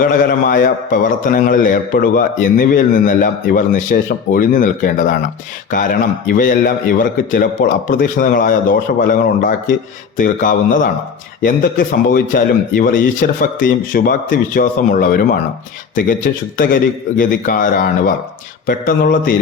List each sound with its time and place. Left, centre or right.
0.0 s a man's voice: left